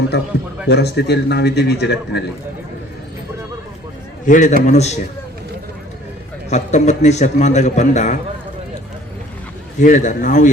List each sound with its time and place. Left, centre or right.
0.1 s a man's voice: left
4.3 s a man's voice: left
6.5 s a man's voice: left
9.8 s a man's voice: left